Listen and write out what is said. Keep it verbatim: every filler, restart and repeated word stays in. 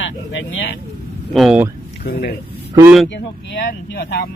แบบเนี้ย โอ้ ครึ่งหนึ่ง ครึ่งนึง เกียนพวกเกียนที่เขาทำ